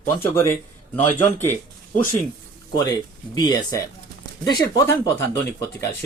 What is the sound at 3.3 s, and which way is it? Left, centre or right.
Speech, centre.